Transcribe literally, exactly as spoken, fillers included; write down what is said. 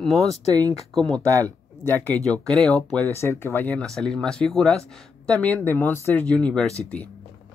Monster Incorporated como tal, ya que yo creo puede ser que vayan a salir más figuras también de Monster University.